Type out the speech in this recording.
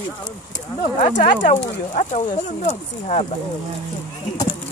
Hata huyo si haba.